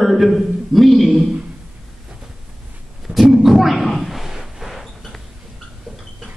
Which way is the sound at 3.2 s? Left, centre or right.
Centre.